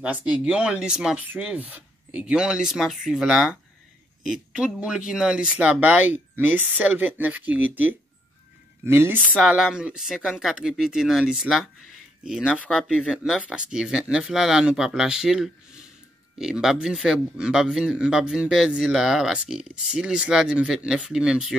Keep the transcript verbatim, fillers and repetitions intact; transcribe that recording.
Paske gen yon lis m ap suiv, e gen yon lis m ap suiv la, e tout boul ki nan lis la bay, men sèl ventnèf ki rete. Men lis sa la, senkannkat repete nan lis la, e n ap frape ventnèf, paske ventnèf la la nou pa lache l. E m pap vin fè, m pap vin, m pap vin pèdi la, paske si lis la di m ventnèf li menm.